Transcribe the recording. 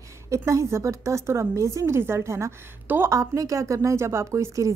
इतना ही ज़बरदस्त और अमेजिंग रिज़ल्ट है ना। तो आपने क्या करना है, जब आपको इसके